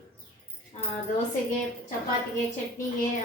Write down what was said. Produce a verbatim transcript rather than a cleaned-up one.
ಆ, ದೋಸೆಗೆ, ಚಪಾತಿಗೆ, ಚಟ್ನಿಗೆ.